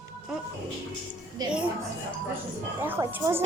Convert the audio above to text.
І я хочу. Можна.